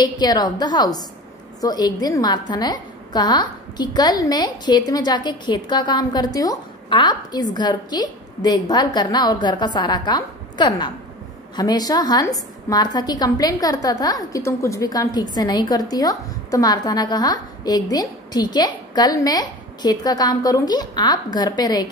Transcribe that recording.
Take care of the house. तो एक दिन मार्था ने कहा कि कल मैं खेत में जाके खेत का काम करती हूँ, आप इस घर की देखभाल करना और घर का सारा काम करना। हमेशा हंस मार्था की कंप्लेंट करता था कि तुम कुछ भी काम ठीक से नहीं करती हो। तो मार्था ने कहा एक दिन, ठीक है, कल मैं खेत का काम करूंगी, आप घर पे रह।